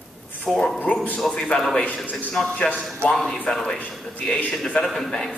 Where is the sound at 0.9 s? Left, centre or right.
Left.